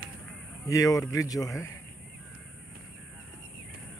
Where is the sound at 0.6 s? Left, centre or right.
Left.